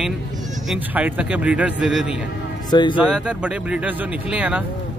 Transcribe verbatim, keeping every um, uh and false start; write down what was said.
Inch height तक के breeders दे देती हैं। सही। ज़्यादातर बड़े ब्रीडर्स जो निकले हैं ना।